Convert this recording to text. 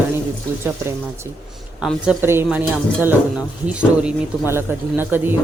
आणि विपुलच्या प्रेमाची. आमचं प्रेम आणि आमचं लग्न ही स्टोरी मी तुम्हाला कधी ना कधी.